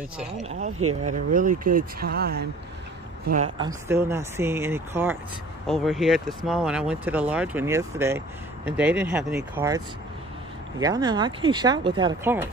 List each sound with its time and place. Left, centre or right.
0.4 s speech: right
0.7 s speech: right
1.1 s speech: right
3.5 s speech: centre